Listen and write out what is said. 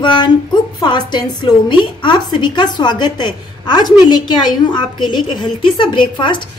One cook fast and slow में आप सभी का स्वागत है। आज मैं लेके आई हूँ आपके लिए एक हेल्थी सा ब्रेकफास्ट।